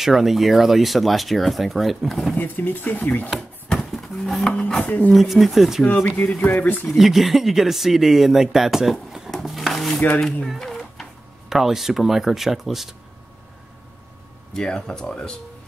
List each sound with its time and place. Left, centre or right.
0.0 s speech: centre
2.3 s speech: left
3.7 s a sound: centre
4.6 s a sound: left
5.1 s speech: centre
6.0 s speech: left
7.0 s speech: centre
9.3 s a sound: centre
9.9 s speech: left
10.6 s a sound: centre
11.4 s speech: centre
14.5 s speech: centre